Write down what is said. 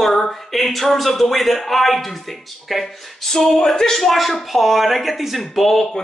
In terms of the way that I do things, okay? So a dishwasher pod, I get these in bulk when